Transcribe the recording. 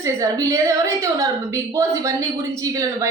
చేశారు. వీళ్ళు ఎవరైతే ఉన్నారో బిగ్ బాస్ ఇవన్నీ గురించి వీళ్ళని.